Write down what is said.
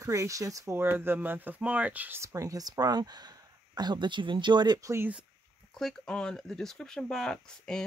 Creations for the month of March. Spring has sprung. I hope that you've enjoyed it. Please click on the description box and